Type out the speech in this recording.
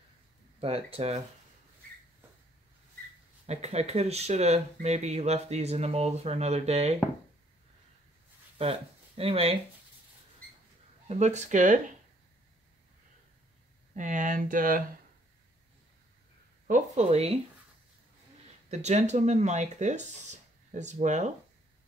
But I could have, should have maybe left these in the mold for another day. But anyway, it looks good. And hopefully the gentlemen like this as well.